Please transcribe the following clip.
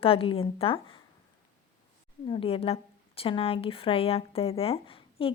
ಆಗಲಿ ಅಂತ. ನೋಡಿ, ಎಲ್ಲ ಚೆನ್ನಾಗಿ ಫ್ರೈ ಆಗ್ತಾಯಿದೆ. ಈಗ.